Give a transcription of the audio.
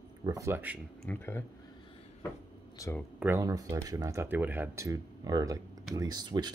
Reflection. Okay. So Grell and Reflection, I thought they would have had two, or like at least switched